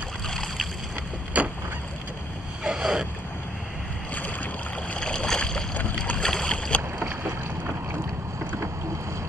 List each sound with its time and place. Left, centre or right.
0.3 s boat: centre
1.3 s boat: centre
2.6 s boat: centre
4.1 s boat: centre